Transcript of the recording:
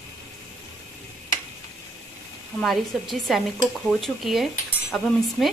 हमारी सब्जी semi cook हो चुकी है। अब हम इसमें